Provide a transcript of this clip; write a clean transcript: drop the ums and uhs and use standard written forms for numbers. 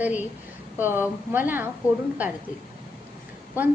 तरी मला खोडून काढतील. पण.